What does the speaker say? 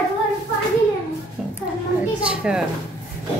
अच्छा।